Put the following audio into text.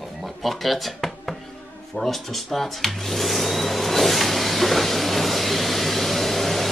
My pocket for us to start.